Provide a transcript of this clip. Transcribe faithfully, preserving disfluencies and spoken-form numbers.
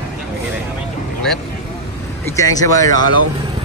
Led y chang xê bê rờ luôn.